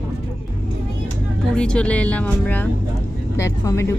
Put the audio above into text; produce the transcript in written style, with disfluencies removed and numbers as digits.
পুরী চলে এলাম আমরা, প্ল্যাটফর্মে।